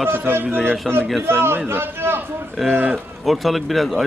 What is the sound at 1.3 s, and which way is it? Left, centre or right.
Speech, right.